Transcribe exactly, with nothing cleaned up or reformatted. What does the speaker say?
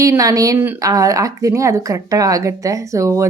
ನಾನೇನು ಹಾಕ್ತೀನಿ ಅದು ಕರೆಕ್ಟಾಗಿ ಆಗುತ್ತೆ. ಸೊ.